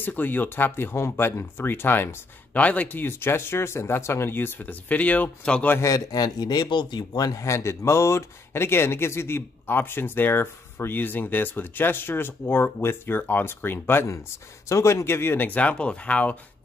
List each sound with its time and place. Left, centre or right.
0.0 s speech: left
2.5 s speech: left
5.8 s speech: left
7.3 s speech: left
14.7 s speech: left; by 16.3 s centre